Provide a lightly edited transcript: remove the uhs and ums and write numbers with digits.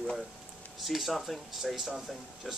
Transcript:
See something, say something, just.